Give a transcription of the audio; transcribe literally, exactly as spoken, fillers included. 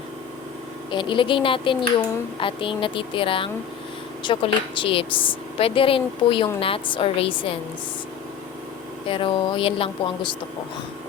Ayan, ilagay natin yung ating natitirang chocolate chips. Pwede rin po yung nuts or raisins. Pero yan lang po ang gusto ko.